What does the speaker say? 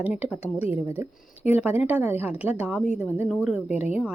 18, 19, 20. இதில் 18வது அதிகாரத்தில் தாவீது வந்து 100 பேரையும்